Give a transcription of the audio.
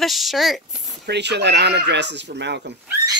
The shirts. I'm pretty sure that Anna dress is for Malcolm.